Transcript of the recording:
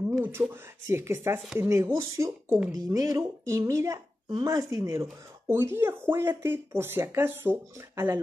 Mucho si es que estás en negocio con dinero y mira más dinero. Hoy día juégate por si acaso a la